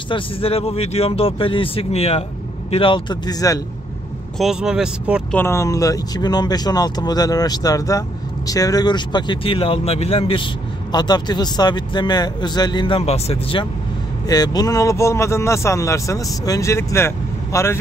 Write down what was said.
Sizlere bu videomda Opel Insignia 1.6 dizel Cosmo ve Sport donanımlı 2015-16 model araçlarda çevre görüş paketiyle alınabilen bir adaptif hız sabitleme özelliğinden bahsedeceğim. Bunun olup olmadığını nasıl anlarsınız? Öncelikle aracı